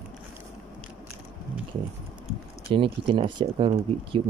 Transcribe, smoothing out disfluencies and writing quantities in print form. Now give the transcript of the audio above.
Okey. Macam ni kita nak siapkan Rubik Cube.